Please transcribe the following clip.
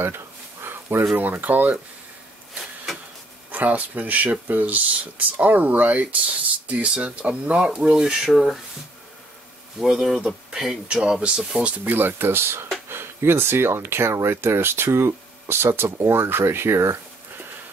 Whatever you want to call it. Craftsmanship is, it's alright, it's decent. I'm not really sure whether the paint job is supposed to be like this. You can see on camera right there is two sets of orange right here.